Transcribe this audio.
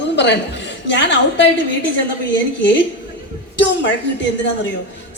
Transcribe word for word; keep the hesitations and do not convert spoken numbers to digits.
ഒന്നും പറയണ്ട. ഞാൻ ഔട്ടായിട്ട് വീട്ടിൽ ചെന്നപ്പോൾ എനിക്ക് ഏറ്റവും വഴക്ക് കിട്ടിയ എന്തിനാണെന്നറിയോ?